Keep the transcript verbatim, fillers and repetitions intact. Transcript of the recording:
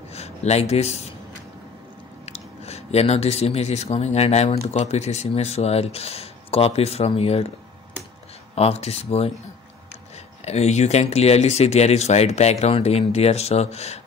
Like this. Yeah, now this image is coming and I want to copy this image, so I'll copy from here of this boy. You can clearly see there is white background in there, so.